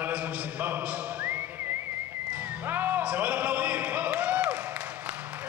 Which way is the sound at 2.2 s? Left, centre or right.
Right.